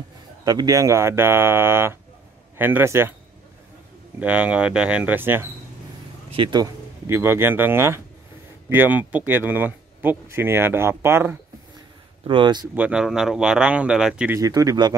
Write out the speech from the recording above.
Tapi dia nggak ada handrest ya. Dia nggak ada handrestnya. Situ di bagian tengah dia empuk ya teman-teman. Empuk. Sini ada apar. Terus buat naruh-naruh barang, ada laci di situ. Di belakang.